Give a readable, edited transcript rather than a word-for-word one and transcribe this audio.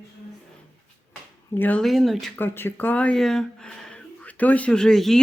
Ялиночка чекає, хтось уже їде.